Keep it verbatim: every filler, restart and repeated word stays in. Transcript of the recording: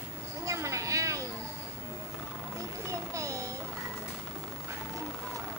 ខ្ញុំម្នាក់ឯងពីភ្លៀងទេ។